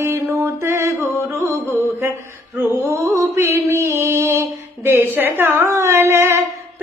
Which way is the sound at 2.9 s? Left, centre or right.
Right.